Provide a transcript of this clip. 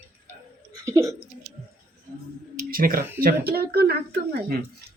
చిన్నకరా చెప్పు. నోట్లో పెట్టుకొని నాకుతుంది.